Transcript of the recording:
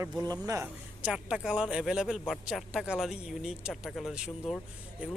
বললাম না, চারটা colour available, but চারটা কালারই ইউনিক, চারটা কালারই সুন্দর। এগুলো।